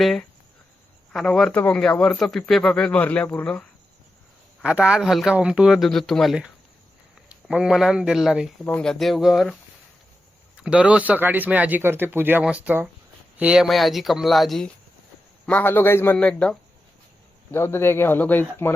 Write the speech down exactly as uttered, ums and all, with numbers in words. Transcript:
आणि वरचं पाहून घ्या, वरचं पिप्पे पप्पे भरल्या पूर्ण. आता आज हलका होम टूर देतो तुम्हाला, मग मनान दिला नाही. पाहून घ्या देवघर. दररोज सकाळीच मी आजी करते पूजा मस्त. हे आहे माझी आजी, कमला आजी. मा हॅलो गाईज म्हणणं एकदा जाऊ दे की हॅलो गाईज म्हणा.